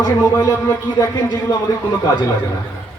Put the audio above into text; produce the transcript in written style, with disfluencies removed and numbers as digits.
মোবাইলে আপনারা কি দেখেন যেগুলো আমাদের কোনো কাজে লাগে না।